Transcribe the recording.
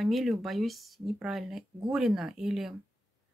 Фамилию, боюсь, неправильно. Гурина или...